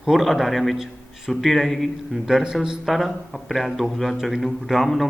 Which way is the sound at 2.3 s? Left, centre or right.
Centre.